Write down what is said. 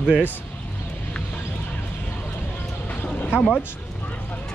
This. How much?